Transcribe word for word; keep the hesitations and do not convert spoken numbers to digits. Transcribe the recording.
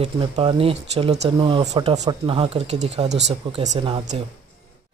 में पानी। चलो तनु और फटाफट नहा करके दिखा दो सबको कैसे नहाते हो।